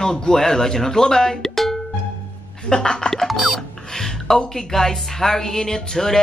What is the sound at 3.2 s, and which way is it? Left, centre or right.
Music, centre.